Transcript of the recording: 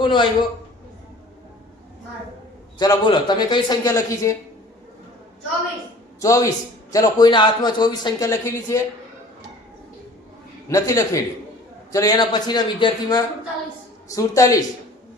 કોનો આવ્યો? ચલો બોલો, તમે કઈ સંખ્યા લખી છે? 24. 24. ચલો, કોઈના હાથમાં 24 સંખ્યા લખેલી છે? નથી લખેલી. ચલો, એના પછીના વિદ્યાર્થીમાં? 47.